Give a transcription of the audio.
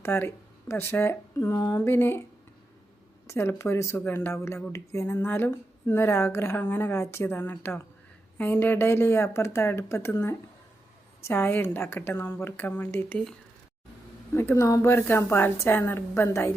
തറി. പക്ഷേ നോമ്പിന് ചിലപ്പോൾ ഒരു സുഖം ഉണ്ടാവില്ല കുടിക്കാൻ. എന്നാലും ഇന്നൊരാഗ്രഹം അങ്ങനെ കാച്ചിയതാണ് കേട്ടോ. അതിന്റെ ഇടയിൽ ഈ അപ്പുറത്തെ അടുപ്പത്തുനിന്ന് ചായ ഉണ്ടാക്കട്ടെ നോമ്പ് തുറക്കാൻ വേണ്ടിയിട്ട്. എനിക്ക് നോമ്പ് തുറക്കാൻ പാൽ ചായ നിർബന്ധമായി.